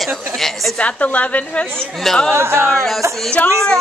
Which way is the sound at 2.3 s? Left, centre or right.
Right.